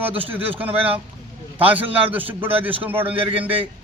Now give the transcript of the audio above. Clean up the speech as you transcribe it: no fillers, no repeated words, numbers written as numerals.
దృష్టికి తీసుకుని పోయినాం, తహసీల్దార్ దృష్టికి కూడా తీసుకుని పోవడం జరిగింది.